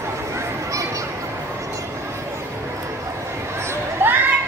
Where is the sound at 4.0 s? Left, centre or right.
Right.